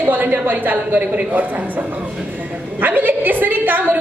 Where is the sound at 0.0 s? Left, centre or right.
Right.